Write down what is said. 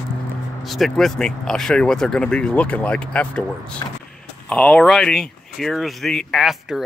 Stick with me. I'll show you what they're going to be looking like afterwards. Alrighty, here's the after